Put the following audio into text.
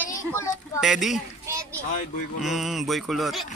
Teddy? Teddy. Ay, boy kulot. Boy kulot.